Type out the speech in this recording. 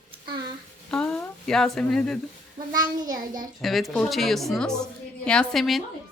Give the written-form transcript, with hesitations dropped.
Aa. Aa, Yasemin'e dedim. Buradan gidiyoruz. Evet, poğaça yiyorsunuz. Yasemin.